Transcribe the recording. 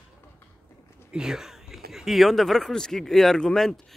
I onda vrhunski argument.